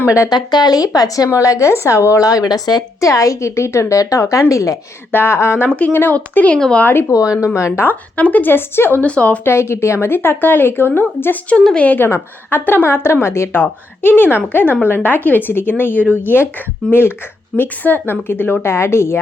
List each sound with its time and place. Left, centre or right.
0.6 s speech: left
1.4 s a woman's voice: left
5.1 s speech: left
5.6 s speech: left
7.1 s a woman's voice: left
7.9 s speech: left
9.0 s speech: left
9.4 s speech: left
12.0 s speech: left